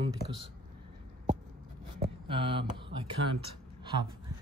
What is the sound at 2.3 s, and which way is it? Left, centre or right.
Speech, centre.